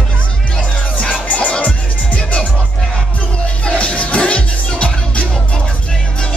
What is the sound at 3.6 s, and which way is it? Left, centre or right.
Music, left.